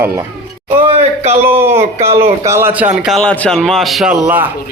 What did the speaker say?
আল্লাহ। ওই কালো কালো কালাচান কালাচান, মাশাআল্লাহ।